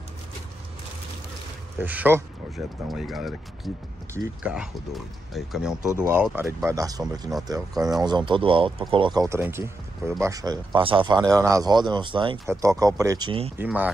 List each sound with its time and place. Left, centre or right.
1.8 s speech: centre
13.6 s speech: centre